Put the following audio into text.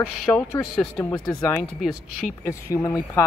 Our shelter system was designed to be as cheap as humanly possible.